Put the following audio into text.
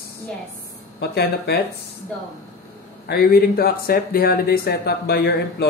Yes. What kind of pets? Dog. Are you willing to accept the holiday set up by your employer?